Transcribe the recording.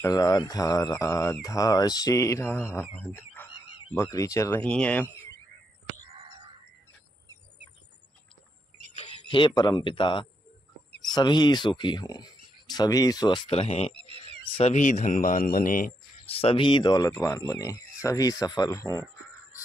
राधा राधा श्री राधा। बकरी चल रही हैं। हे परमपिता, सभी सुखी हों, सभी स्वस्थ रहें, सभी धनवान बने, सभी दौलतवान बने, सभी सफल हों।